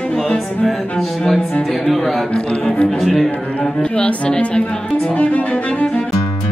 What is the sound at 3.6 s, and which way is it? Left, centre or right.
Music, left.